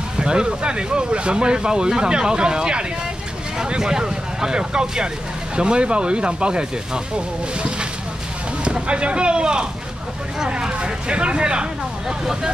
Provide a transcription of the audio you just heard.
来，上尾一包鮪鱼汤包起来哦。上尾一包鮪鱼汤包起来者，哈。好好好。哎，上个有无？上个你啦。